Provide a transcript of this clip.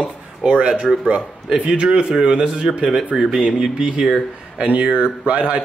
Or at droop, bro. If you drew through and this is your pivot for your beam, you'd be here and your ride height.